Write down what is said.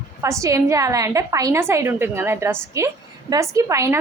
First ఏం చేయాలి అంటే పైన సైడ్ ఉంటుంది కదా డ్రెస్కి పైన.